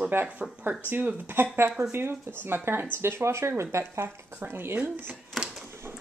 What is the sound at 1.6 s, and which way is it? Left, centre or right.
Speech, right.